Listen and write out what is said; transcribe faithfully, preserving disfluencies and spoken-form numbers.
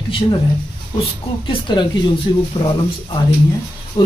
Practitioner है उसको किस तरह की जो सी वो प्रॉब्लम्स आ रही हैं। और।